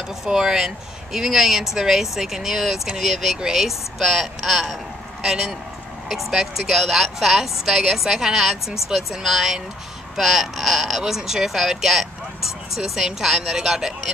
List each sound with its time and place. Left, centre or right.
0.2 s speech: centre